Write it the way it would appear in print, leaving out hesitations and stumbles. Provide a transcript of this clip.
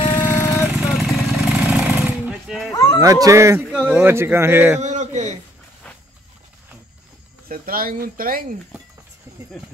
Noche. Oh, chica. Se traen un tren.